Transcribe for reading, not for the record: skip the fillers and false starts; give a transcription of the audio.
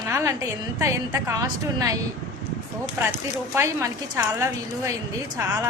కొనాలంటే ఎంత ఎంత కాస్ట్ ఉన్నాయి. సో ప్రతి రూపాయి మనకి చాలా విలువైంది, చాలా.